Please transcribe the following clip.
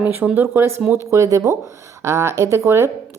আমি সুন্দর করে স্মুথ করে দেব। এতে করে।